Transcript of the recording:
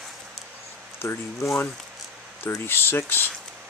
31, 36.